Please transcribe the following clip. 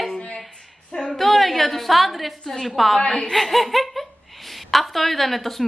Τώρα για τους άντρες τους λυπάμαι. Αυτό ήταν το.